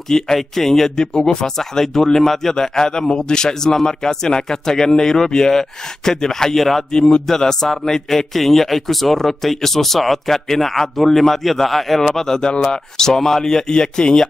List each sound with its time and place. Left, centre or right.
0.4 s a man's voice: centre
0.9 s a man's voice: left
6.5 s a man's voice: centre
6.9 s a man's voice: left